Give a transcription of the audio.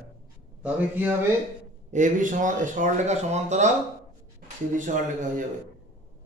তবে কি হবে? এবি সরলরেখা সমান্তরাল সিডি সরলরেখা হয়ে যাবে।